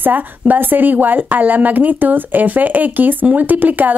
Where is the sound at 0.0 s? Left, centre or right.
Right.